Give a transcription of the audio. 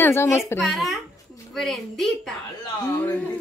Somos Es para Brendita.